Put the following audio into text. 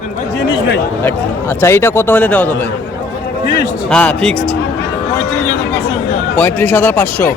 জিনিস ভাই। আচ্ছা, এটা কত হলে দেওয়া যাবে? হ্যাঁ, ফিক্সড। 35,500।